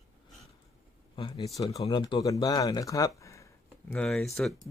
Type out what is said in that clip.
ในส่วนของลำตัวกันบ้างนะครับ เงยสุด